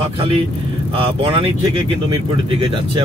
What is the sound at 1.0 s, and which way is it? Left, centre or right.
Speech, right.